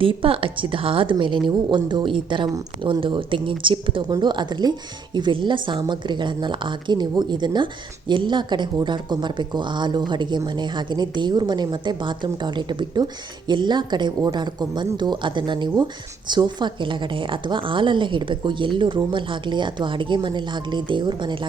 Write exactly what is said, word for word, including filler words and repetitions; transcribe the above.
ದೀಪ ಹಚ್ಚಿದಾದ ಮೇಲೆ ನೀವು ಒಂದು ಈ ಥರ ಒಂದು ತೆಂಗಿನ ಚಿಪ್ಪು ತೊಗೊಂಡು ಅದರಲ್ಲಿ ಇವೆಲ್ಲ ಸಾಮಗ್ರಿಗಳನ್ನೆಲ್ಲ ಹಾಕಿ ನೀವು ಇದನ್ನು ಎಲ್ಲ ಕಡೆ ಓಡಾಡ್ಕೊಂಬರ್ಬೇಕು. ಹಾಲು, ಅಡುಗೆ ಮನೆ, ಹಾಗೆಯೇ ದೇವ್ರ ಮನೆ ಮತ್ತು ಬಾತ್ರೂಮ್, ಟಾಯ್ಲೆಟ್ ಬಿಟ್ಟು ಎಲ್ಲ ಕಡೆ ಓಡಾಡ್ಕೊಂಬಂದು ಅದನ್ನು ನೀವು ಸೋಫಾ ಕೆಳಗಡೆ ಅಥವಾ ಹಾಲಲ್ಲೇ ಇಡಬೇಕು. ಎಲ್ಲೂ ರೂಮಲ್ಲಿ ಆಗಲಿ ಅಥವಾ ಅಡುಗೆ ಮನೇಲಾಗಲಿ ದೇವ್ರ ಮನೇಲಾಗಲಿ.